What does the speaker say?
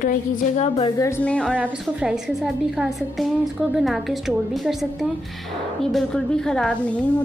Try कीजिएगा burgers में, और आप इसको फ्राइज़ के साथ भी खा सकते हैं। इसको बना के स्टोर भी कर सकते हैं, ये बिल्कुल भी ख़राब नहीं होता।